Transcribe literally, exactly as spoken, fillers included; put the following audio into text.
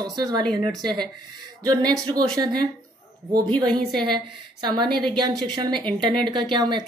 वाले यूनिट से है। जो नेक्स्ट क्वेश्चन है वो भी वहीं से है। सामान्य विज्ञान शिक्षण में इंटरनेट का क्या महत्व।